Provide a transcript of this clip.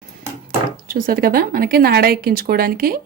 చూసారు కదా, మనకి నాడ ఎక్కించుకోవడానికి.